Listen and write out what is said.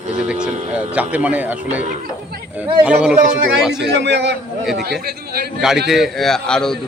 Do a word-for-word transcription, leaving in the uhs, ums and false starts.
এই যে দেখছেন, আহ, যাতে মানে আসলে আহ, ভালো ভালো কিছু গরু আছে এদিকে। গাড়িতে আহ, আরো।